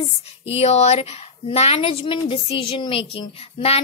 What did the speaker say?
Your management decision making.